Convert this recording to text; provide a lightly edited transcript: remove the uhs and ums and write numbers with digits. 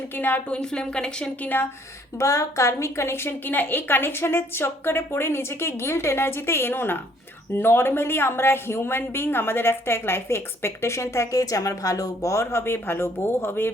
কিনা, twin flame connection কিনা বা কার্মিক কানেকশন কিনা, এই কানেকশনের চক্করে পড়ে নিজেকে গিল্ট এনার্জিতে এনো না। নর্মালি আমরা হিউম্যান বিং, আমাদের একটা এক লাইফে এক্সপেকটেশন থাকে যে আমার ভালো বর হবে, ভালো বউ হবে।